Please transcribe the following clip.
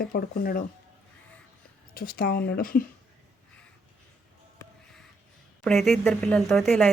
పడుకున్నాడు, చూస్తూ ఉన్నాడు. ఇప్పుడైతే ఇద్దరు పిల్లలతో అయితే ఇలా.